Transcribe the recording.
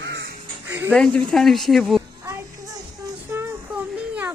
Bence bir tane bir şey bul. Arkadaşlar, şu an kombin.